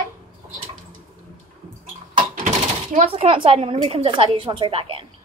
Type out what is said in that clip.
He wants to come outside, and whenever he comes outside, he just wants right back in.